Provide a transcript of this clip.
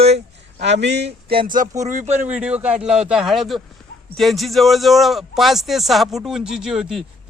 आम्ही त्यांचा पूर्वी पण व्हिडिओ काढला होता. हळद त्यांची जवळजवळ 5 ते 6 फूट उंचीची होती.